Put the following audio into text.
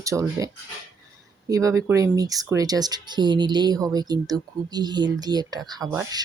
চলবে। এভাবে করে মিক্স করে জাস্ট খেয়ে নিলেই হবে, কিন্তু খুবই হেলদি একটা খাবার।